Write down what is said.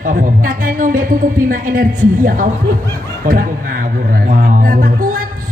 Apa, Pak? Kakek ngombe kuku Bima Energi. Ya ampun. Kok iku ngawur ae. Lah, Pak kuat.